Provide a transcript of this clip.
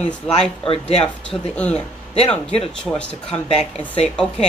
Life or death to the end. They don't get a choice to come back and say, okay,